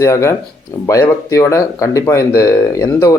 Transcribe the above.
பயபக்தியோட கண்டிப்பாக இந்த எந்த ஒரு